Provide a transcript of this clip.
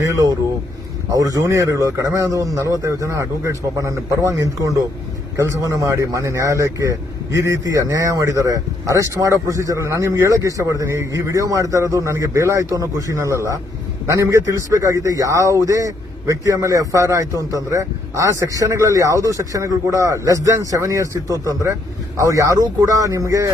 ಸುನೀಲ್ ಅವರು, ಅವ್ರ ಜೂನಿಯರ್ಗಳು, ಕಡಿಮೆ ಅಂದ್ರೆ ಒಂದು 45 ಜನ ಅಡ್ವೊಕೇಟ್ಸ್ ಪಾಪ ನನ್ನ ಪರವಾಗಿ ನಿಂತ್ಕೊಂಡು ಕೆಲಸವನ್ನು ಮಾಡಿ ಮಾನ್ಯ ನ್ಯಾಯಾಲಯಕ್ಕೆ ಈ ರೀತಿ ಅನ್ಯಾಯ ಮಾಡಿದ್ದಾರೆ. ಅರೆಸ್ಟ್ ಮಾಡೋ ಪ್ರೊಸೀಜರ್ ಅಲ್ಲಿ ನಾನು ನಿಮ್ಗೆ ಹೇಳಕ್ ಇಷ್ಟಪಡ್ತೀನಿ. ಈ ವಿಡಿಯೋ ಮಾಡ್ತಾ ಇರೋದು ನನಗೆ ಬೇಲಾಯ್ತು ಅನ್ನೋ ಖುಷಿನಲ್ಲ. ನಾನು ನಿಮಗೆ ತಿಳಿಸಬೇಕಾಗಿದೆ, ಯಾವುದೇ ವ್ಯಕ್ತಿಯ ಮೇಲೆ ಎಫ್ಐಆರ್ ಆಯ್ತು ಅಂತಂದ್ರೆ ಆ ಸೆಕ್ಷನ್ಗಳಲ್ಲಿ ಯಾವುದೋ ಸೆಕ್ಷನ್ಗಳು ಕೂಡ less than 7 years ಇತ್ತು ಅಂತಂದ್ರೆ ಅವ್ರು ಯಾರೂ ಕೂಡ ನಿಮಗೆ.